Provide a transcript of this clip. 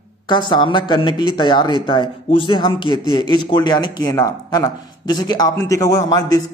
का सामना करने के लिए तैयार रहता है, उसे हम कहते हैं is called यानी कहना, है ना। जैसे कि आपने देखा हुआ हमारे देश।